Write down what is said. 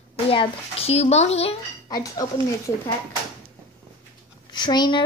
We have Cubone here. I just opened the 2-pack. Trainer.